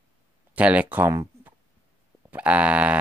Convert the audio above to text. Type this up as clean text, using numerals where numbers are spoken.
Telecom.